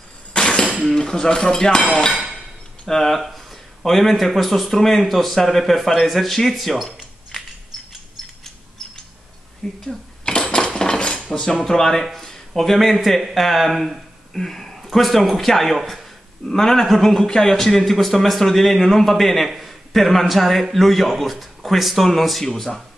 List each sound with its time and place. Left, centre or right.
0.3 s a sound: left
0.9 s a man's voice: centre
2.9 s a man's voice: centre
9.6 s a man's voice: centre
10.2 s a sound: centre
10.7 s cutlery: centre
11.3 s a man's voice: centre
16.4 s a man's voice: centre